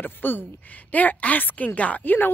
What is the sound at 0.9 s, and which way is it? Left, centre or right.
Speech, left.